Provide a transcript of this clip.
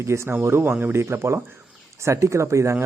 நோட்டிஃபிகேஷனாக வரும். வாங்க வீடியோக்கில் போகலாம். சட்டி கலப்பை தாங்க.